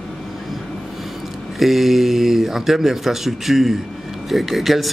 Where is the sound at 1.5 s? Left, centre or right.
Centre.